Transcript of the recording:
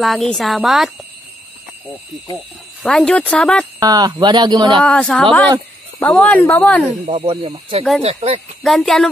Lagi sahabat. Lanjut sahabat. Ah, badak gimana? Wah, sahabat. Babon, babon. Babon ya mah. Cek, cek, lek. Ganti anu.